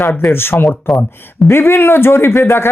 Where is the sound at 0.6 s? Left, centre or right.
Centre.